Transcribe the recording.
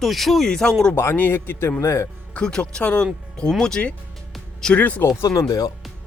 또 슈 이상으로 많이 했기 때문에 그 격차는 도무지 줄일 수가 없었는데요.